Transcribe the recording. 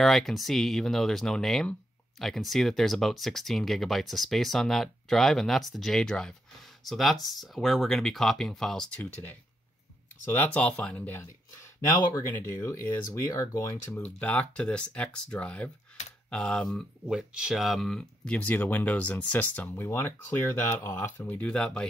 I can see, even though there's no name, I can see that there's about 16 gigabytes of space on that drive, and that's the J drive. So that's where we're going to be copying files to today. So that's all fine and dandy. Now what we're going to do is we are going to move back to this X drive, which gives you the Windows and system. We want to clear that off, and we do that by